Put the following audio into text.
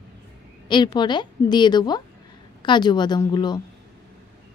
এরপরে দিয়ে দেবো কাজু বাদামগুলো।